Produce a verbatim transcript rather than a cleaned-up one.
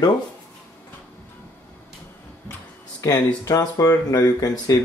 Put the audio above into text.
Scan is transferred. Now you can save.